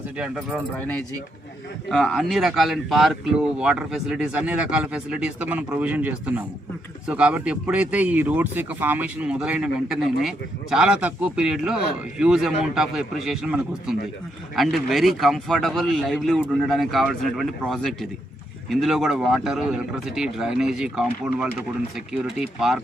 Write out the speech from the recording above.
Under ground drainage, అన్ని రకాలైన పార్క్లు, వాటర్ ఫెసిలిటీస్, అన్ని రకాల ఫెసిలిటీస్తో మనం ప్రొవిజన్ చేస్తున్నాము. సో కాబట్టి ఎప్పుడైతే ఈ రోడ్స్ యొక్క ఫార్మేషన్ మొదలైన వెంటనే చాలా తక్కువ పీరియడ్లో huge amount of appreciation మనకు వస్తుంది. And very comfortable livelihood ఉండడానికి కావాల్సినటువంటి ప్రాజెక్ట్ ఇది. ఇందులో కూడా water, electricity, drainage, compound వాల్తో కూడిన సెక్యూరిటీ, పార్క్.